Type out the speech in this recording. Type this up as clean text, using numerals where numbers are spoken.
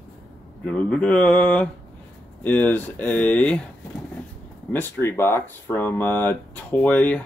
Is a mystery box from Toy